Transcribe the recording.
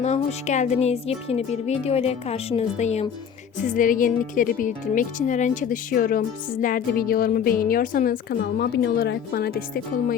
Hoş geldiniz. Yepyeni bir video ile karşınızdayım. Sizlere yenilikleri bildirmek için her an çalışıyorum. Sizler de videolarımı beğeniyorsanız kanalıma abone olarak bana destek olmayı